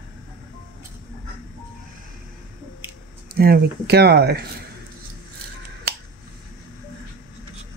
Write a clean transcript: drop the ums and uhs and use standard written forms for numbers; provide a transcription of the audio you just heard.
There we go.